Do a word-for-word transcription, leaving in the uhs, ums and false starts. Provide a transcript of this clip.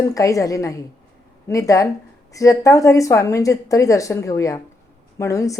काही झाले नाही. निदान श्री दत्तावतारी स्वामींचे तरी दर्शन घेऊया म्हणून.